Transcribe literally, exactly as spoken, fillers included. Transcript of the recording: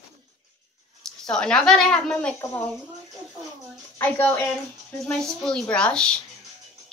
So now that I have my makeup on, I go in with my spoolie brush.